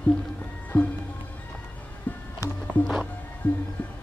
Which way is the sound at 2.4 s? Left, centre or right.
Left.